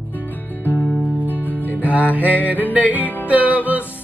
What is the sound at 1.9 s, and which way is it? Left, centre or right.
Music, right.